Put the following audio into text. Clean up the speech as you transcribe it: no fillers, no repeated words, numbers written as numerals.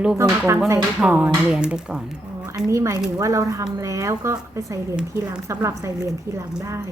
รูปวงกลมก็ต้องห่อเหรียญไปก่อน อ๋อ อันนี้หมายถึงว่าเราทำแล้วก็ไปใส่เหรียญทีหลังสำหรับใส่เหรียญทีหลังได้